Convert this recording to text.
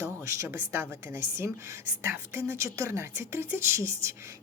Того, щоб ставити на 7, ставте на 14:36.